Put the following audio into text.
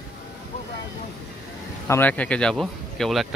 আমরা একে একে যাব, কেবল একটা।